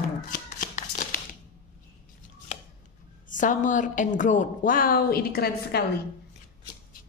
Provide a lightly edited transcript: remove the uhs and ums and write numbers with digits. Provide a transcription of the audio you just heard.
Summer and Growth. Wow, ini keren sekali.